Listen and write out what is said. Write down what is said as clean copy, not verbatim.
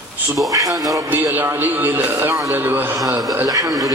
Subhan rabbiyel aliyyil a'lel vehhab. Elhamdülillah.